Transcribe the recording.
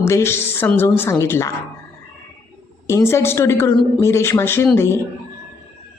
उद्देश समजावून सांगितला. इनसाईड स्टोरीकडून मी रेश्मा शिंदे.